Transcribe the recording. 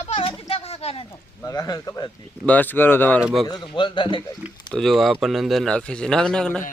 ખબર હતી. બસ કરો તમારો બગ. બોલતા નહીં. તો જો આ પણ અંદર નાખે છે. નાખ નાખ નાખ.